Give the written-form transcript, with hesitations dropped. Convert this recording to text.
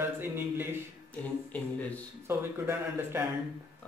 In English. In English. So we couldn't understand.